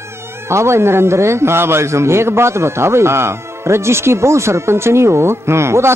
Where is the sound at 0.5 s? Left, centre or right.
Right.